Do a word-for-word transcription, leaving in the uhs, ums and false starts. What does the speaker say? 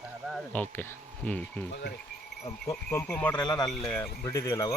Okay, ಹ್ಞೂ ಹ್ಞೂ pump motor ಎಲ್ಲ ಅಲ್ಲಿ ಬಿಟ್ಟಿದ್ದೀವಿ ನಾವು.